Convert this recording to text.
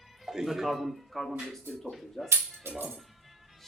Bunda karbondioksitleri toplayacağız. Tamam.